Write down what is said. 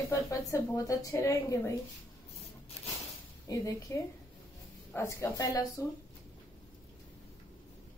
Purpose से बहुत अच्छे रहेंगे भाई। ये देखिए आज का पहला सूट।